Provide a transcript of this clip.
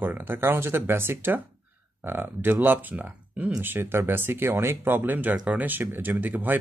করে না। তার কারণ হচ্ছে তার বেসিকটা ডেভেলপড না। সে তার বেসিকে অনেক প্রবলেম, যার কারণে সে জ্যামিতিকে ভয়।